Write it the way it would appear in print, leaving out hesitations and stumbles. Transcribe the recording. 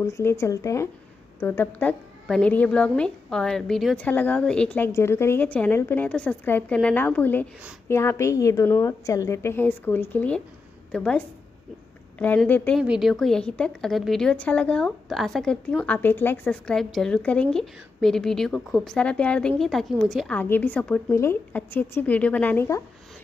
के लिए चलते हैं। तो तब तक बने रहिए ब्लॉग में, और वीडियो अच्छा लगा हो तो एक लाइक ज़रूर करिएगा, चैनल पर नए तो सब्सक्राइब करना ना भूलें। यहाँ पे ये दोनों अब चल देते हैं स्कूल के लिए। तो बस रहने देते हैं वीडियो को यहीं तक। अगर वीडियो अच्छा लगा हो तो आशा करती हूँ आप एक लाइक सब्सक्राइब ज़रूर करेंगे, मेरी वीडियो को खूब सारा प्यार देंगे ताकि मुझे आगे भी सपोर्ट मिले अच्छी अच्छी वीडियो बनाने का।